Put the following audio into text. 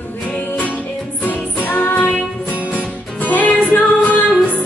Vacancy signs. There's no one.